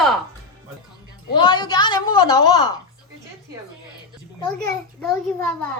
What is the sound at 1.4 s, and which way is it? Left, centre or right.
A woman's voice, centre.